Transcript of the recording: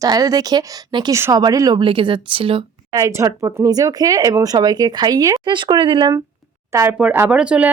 Style দেখে নাকি সবারই লোভ লেগে যাচ্ছিল। তাই ঝটপট নিজেও খেয়ে এবং সবাইকে খাইয়ে শেষ করে দিলাম। তারপর আবারও চলে।